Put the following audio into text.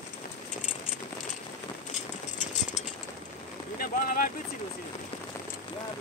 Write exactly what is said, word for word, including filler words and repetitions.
اینه با اول بچی.